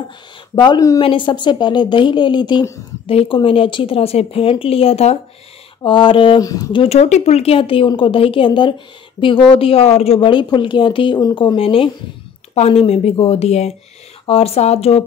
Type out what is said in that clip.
Bowl में मैंने सबसे पहले दही ले ली थी। दही को मैंने अच्छी तरह से फेंट लिया था और जो छोटी फुल्कियाँ थी उनको दही के अंदर भिगो दिया और जो बड़ी फुल्कियाँ थी उनको मैंने पानी में भिगो दिया है। और साथ जो